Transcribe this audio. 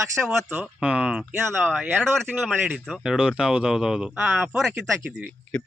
ಲಕ್ಷ ಹೋತು. ಏನೊಂದು 2.5 ತಿಂಗಳು ಮಳೆ ಹಿಡಿತು. 2.5, ಹೌದು ಹೌದು ಹೌದು. ಪೂರ ಕಿತ್ತಾಕಿದ್ವಿ. ಕಿತ್ತ.